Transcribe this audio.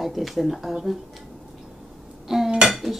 Like this in the oven. And it's